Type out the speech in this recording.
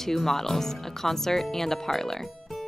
Two models, a concert and a parlor.